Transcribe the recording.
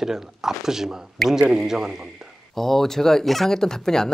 실은 아프지만 문제를 인정하는 겁니다. 제가 예상했던 답변이 안